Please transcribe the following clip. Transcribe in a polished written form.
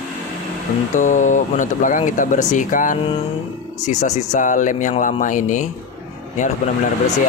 Untuk menutup belakang kita bersihkan sisa-sisa lem yang lama ini. Ini harus benar-benar bersih.